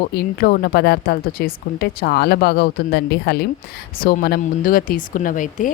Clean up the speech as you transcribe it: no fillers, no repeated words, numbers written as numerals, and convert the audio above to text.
ఇంట్లో ఉన్న పదార్థాలతో చేసుకుంటే చాలా బాగా అవుతుందండి హలీం. సో మనం ముందుగా తీసుకున్నవైతే